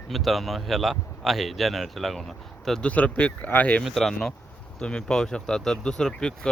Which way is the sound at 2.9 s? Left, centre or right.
Centre.